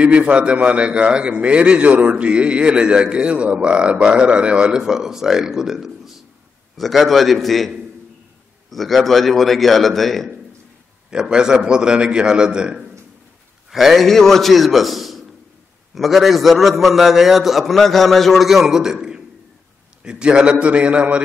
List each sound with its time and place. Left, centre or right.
0.0 s a man's voice: right; by 10.3 s centre
11.1 s a man's voice: centre
13.7 s a man's voice: centre
14.0 s a man's voice: centre; by 21.2 s right